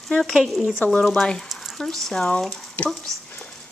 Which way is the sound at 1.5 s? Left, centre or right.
Centre.